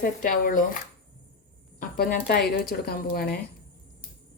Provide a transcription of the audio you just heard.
സെറ്റാവുള്ളൂ. അപ്പം ഞാൻ തൈര് ഒഴിച്ച് കൊടുക്കാൻ പോവാണേ.